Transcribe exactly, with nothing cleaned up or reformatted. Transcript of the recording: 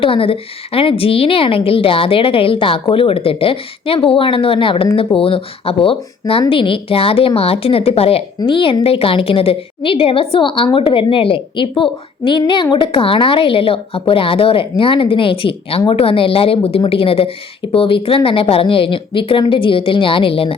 വന്നത്. അങ്ങനെ ജീനയാണെങ്കിൽ രാധയുടെ കയ്യിൽ താക്കോല് കൊടുത്തിട്ട് ഞാൻ പോവാണെന്ന് പറഞ്ഞ് അവിടെ നിന്ന് പോകുന്നു. അപ്പോൾ നന്ദിനി രാധയെ മാറ്റി നിർത്തി പറയാ, നീ എന്തായി കാണിക്കുന്നത്? നീ ദിവസവും അങ്ങോട്ട് വരുന്നതല്ലേ, ഇപ്പോൾ നിന്നെ അങ്ങോട്ട് കാണാറേ ഇല്ലല്ലോ. അപ്പോൾ രാധ പറയാ, ഞാൻ എന്തിനാ ചേച്ചി അങ്ങോട്ട് വന്ന് എല്ലാവരെയും ബുദ്ധിമുട്ടിക്കുന്നത്? ഇപ്പോൾ വിക്രം തന്നെ പറഞ്ഞു കഴിഞ്ഞു വിക്രമിന്റെ ജീവിതത്തിൽ ഞാനില്ലെന്ന്.